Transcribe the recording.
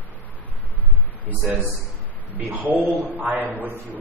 He says, "Behold, I am with you